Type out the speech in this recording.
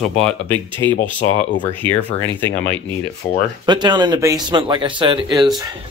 Bought a big table saw over here for anything I might need it for. But down in the basement, like I said, is